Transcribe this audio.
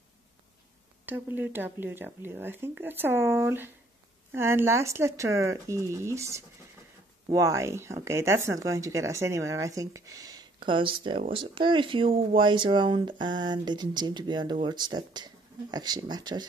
W, W, W. I think that's all. And last letter is Y. Okay, that's not going to get us anywhere, I think, because there was very few Y's around and they didn't seem to be on the words that actually mattered.